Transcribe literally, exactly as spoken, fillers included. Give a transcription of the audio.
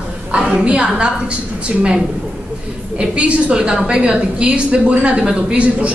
από μία ανάπτυξη του τσιμέντου. Επίσης, το λεκανοπέδιο Αττικής δεν μπορεί να αντιμετωπίζει τους